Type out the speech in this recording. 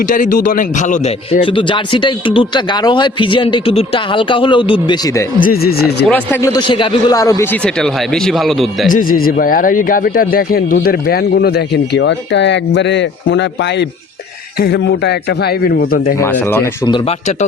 দুইটারই দুধ অনেক ভালো দেয়, শুধু জার্সিটা একটু দুধটা গাঢ় হয়, ফিজিয়ানটা একটু দুধটা হালকা হলেও দুধ বেশি দেয়। জি জি জি জি। ক্রস থাকলে তো সেই গাভীগুলো আরো বেশি সেটেল হয়, বেশি ভালো দুধ দেয়। জি জি জি ভাই। আর এই গাভীটা দেখেন, দুধের ব্যানগুলো দেখেন কি একটা একবারে মনে হয় পাইপ, মোটা একটা পাইপের মতন দেখা যাচ্ছে। মাশাআল্লাহ, অনেক সুন্দর বাচ্চাটা।